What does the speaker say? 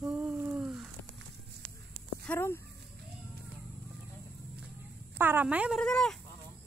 Harum. Param ai berarti lah.